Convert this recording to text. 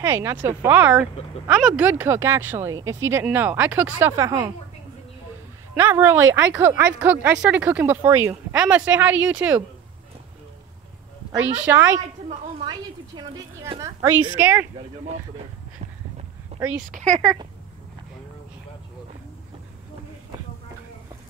Hey, not so far. I'm a good cook, actually, if you didn't know. I cook stuff at home. Not really. I started cooking before you. Emma, say hi to YouTube. Are you shy? On my YouTube channel, didn't you, Emma? Are you scared? You gotta get them off of there. Are you scared?